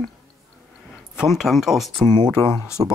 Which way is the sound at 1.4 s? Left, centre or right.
Centre.